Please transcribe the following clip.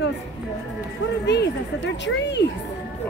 Goes, what are these? I said, they're trees.